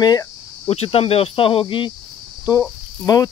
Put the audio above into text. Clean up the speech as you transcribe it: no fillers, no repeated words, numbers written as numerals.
में उच्चतम व्यवस्था होगी तो बहुत।